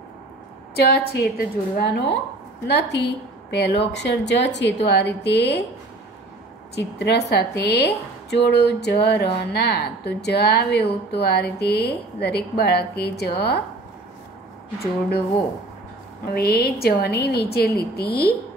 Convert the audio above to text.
ચ છે તો જોડવાનો નથી. પહેલો અક્ષર જ છે તો આ રીતે ચિત્ર સાથે જોડો. જ ર ના, તો જ આવ્યો તો આ રીતે દરેક બાળકે જ જોડવો. હવે જની નીચે લીટી.